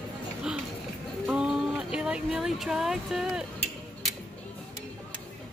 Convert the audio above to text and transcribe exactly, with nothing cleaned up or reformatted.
Oh, it like nearly dragged it.